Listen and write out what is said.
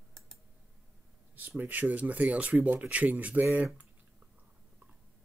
Just make sure there's nothing else we want to change there.